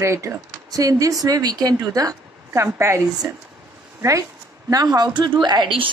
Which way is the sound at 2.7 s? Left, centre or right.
Right.